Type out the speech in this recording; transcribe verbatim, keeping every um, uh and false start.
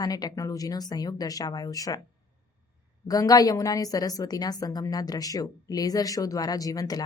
અને ટેકનોલોજીનો સંયોગ દર્શાવાયો છે. ગંગા, યમુના અને સરસ્વતીના સંગમના દ્રશ્યો લેઝર શો દ્વારા જીવંત.